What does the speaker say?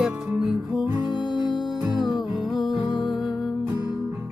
Kept me warm.